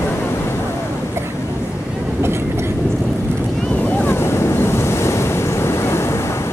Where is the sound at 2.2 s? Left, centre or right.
Right.